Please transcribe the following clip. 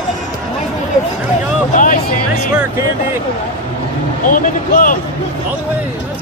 There we go. Nice, Andy. Nice work, Andy. Pull him into close. All the way. Let's